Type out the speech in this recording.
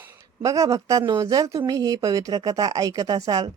बघा भक्तांनो, जर तुम्ही ही पवित्र कथा ऐकत असाल.